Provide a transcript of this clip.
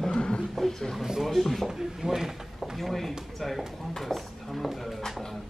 所以很多是因为在 Qantas 他们的。